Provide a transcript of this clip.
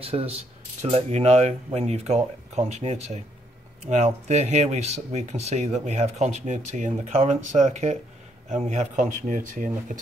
To let you know when you've got continuity. Now here we can see that we have continuity in the current circuit and we have continuity in the